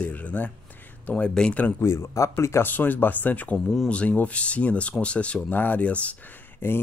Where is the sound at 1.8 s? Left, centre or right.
Left.